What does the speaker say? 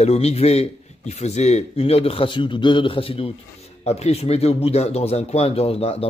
Allait au mikvé, il faisait une heure de chassidoute ou 2 heures de chassidoute. Après, il se mettait au bout dans un coin, dans